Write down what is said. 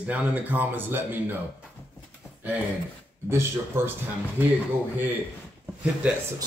Down in the comments, let me know. And if this is your first time here, go ahead, hit that subscribe.